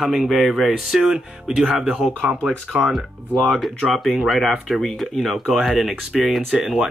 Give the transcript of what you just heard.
Coming very, very soon. We do have the whole ComplexCon vlog dropping right after we, you know, go ahead and experience it and whatnot.